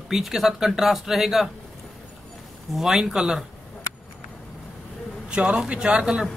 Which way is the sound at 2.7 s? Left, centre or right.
Centre.